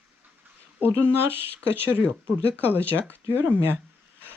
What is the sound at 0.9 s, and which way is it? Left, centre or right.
Speech, right.